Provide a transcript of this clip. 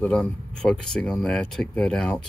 that I'm focusing on there, take that out.